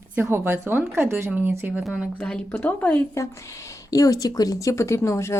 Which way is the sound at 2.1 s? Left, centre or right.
Centre.